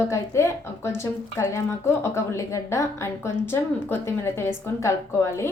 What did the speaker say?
అయితే కొంచెం కళ్యామాకు, ఒక ఉల్లిగడ్డ అండ్ కొంచెం కొత్తిమీర అయితే వేసుకొని కలుపుకోవాలి.